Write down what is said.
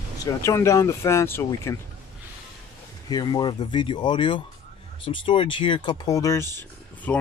Just gonna turn down the fan so we can hear more of the video audio. Some storage here, cup holders, floor.